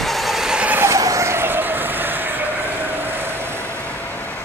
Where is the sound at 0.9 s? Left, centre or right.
Right.